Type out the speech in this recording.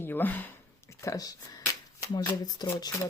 Теж може відстрочувати.